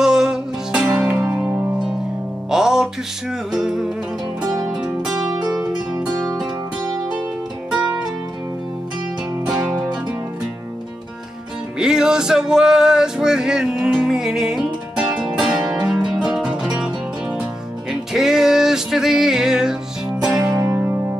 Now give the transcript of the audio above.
All too soon. Meals of words with hidden meaning, and tears to the ears.